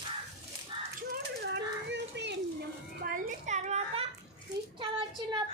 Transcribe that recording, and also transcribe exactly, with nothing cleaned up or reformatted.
చూడు, రెండు చూపి మళ్ళీ తర్వాత ఇష్టం వచ్చిన.